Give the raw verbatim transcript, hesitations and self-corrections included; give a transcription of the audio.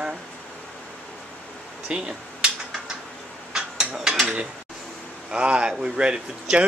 Ten. Oh yeah. All right, we ready for